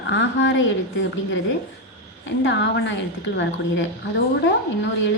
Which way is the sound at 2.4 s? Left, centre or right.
Left.